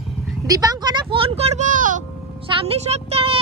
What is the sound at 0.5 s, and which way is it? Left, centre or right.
Music, centre.